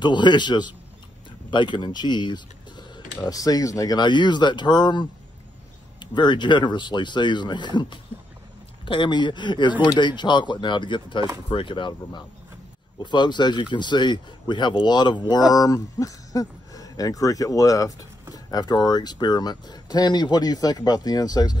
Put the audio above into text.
Delicious bacon and cheese seasoning. And I use that term very generously, seasoning. Tammy is going to eat chocolate now to get the taste of cricket out of her mouth. Well, folks, as you can see, we have a lot of worm and cricket left after our experiment. Tammy, what do you think about the insects?